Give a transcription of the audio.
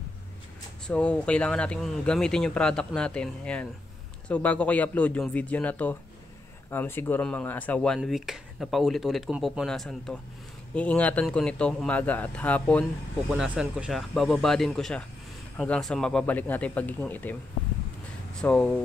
So, kailangan natin gamitin yung product natin. Ayan. So, bago ko i-upload yung video na to, siguro mga sa 1 week na paulit-ulit kong pupunasan to. Iingatan ko nito umaga at hapon, pupunasan ko siya, bababadin ko siya hanggang sa mapabalik natin pagiging itim. So,